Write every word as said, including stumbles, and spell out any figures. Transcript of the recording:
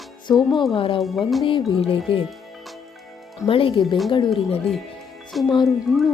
ಸೋಮವಾರ ಒಂದೇ ವೇಳೆಗೆ ಮಳೆಗೆ ಬೆಂಗಳೂರಿನಲ್ಲಿ ಸುಮಾರು ಇನ್ನೂರು.